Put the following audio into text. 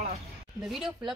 இந்த வீடியோ ஃபுல்லாக.